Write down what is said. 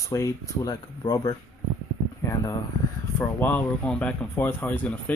Suede to like rubber. And for a while we were going back and forth how he's gonna fix.